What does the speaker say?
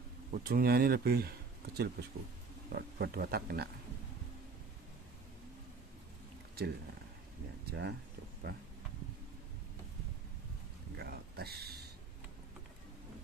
Ujungnya ini lebih kecil bosku, buat dua tak enak, kecil. Nah, ini aja coba, tinggal tes.